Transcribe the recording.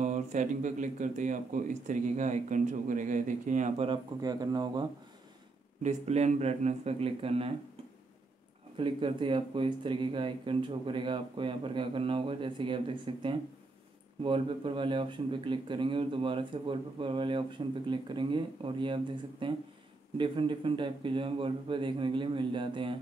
और सेटिंग पर क्लिक करते ही आपको इस तरीके का आइकन शो करेगा। ये देखिए, यहाँ पर आपको क्या करना होगा, display and brightness पर क्लिक करना है। क्लिक करते ही आपको इस तरीके का आइकन शो करेगा। आपको यहाँ पर क्या करना होगा, जैसे कि आप देख सकते हैं वॉलपेपर वाले ऑप्शन पर क्लिक करेंगे और दोबारा से वॉलपेपर वाले ऑप्शन पर क्लिक करेंगे और ये आप देख सकते हैं different different type के जो है वॉलपेपर देखने के लिए मिल जाते हैं।